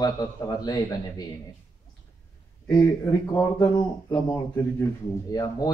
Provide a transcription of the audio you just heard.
Ottavat leivän ja viinin. E ricordano la morte di Gesù. Ja.